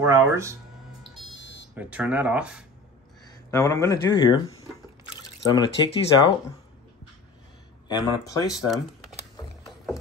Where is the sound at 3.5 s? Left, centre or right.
Centre.